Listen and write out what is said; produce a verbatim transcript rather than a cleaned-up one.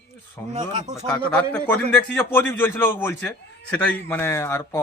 সন্দেহ কাকু রাত্রে কদিন দেখছি যে প্রদীপ জ্বলছিল বলছে, সেটাই মানে আর।